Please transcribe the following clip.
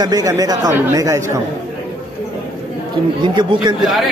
Mega, mega come, mega is come. Hing khe bo khe.